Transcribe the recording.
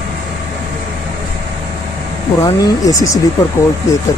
पुरानी AC sleeper coach देखकर।